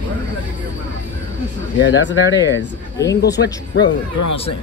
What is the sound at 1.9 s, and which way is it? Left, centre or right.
Speech, left.